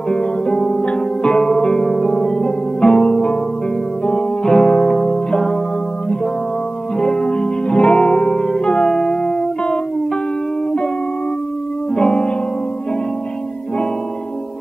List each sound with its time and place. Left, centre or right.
0.1 s music: centre
7.0 s music: centre
11.9 s music: centre